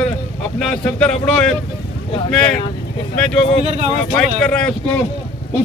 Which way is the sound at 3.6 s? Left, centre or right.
Right.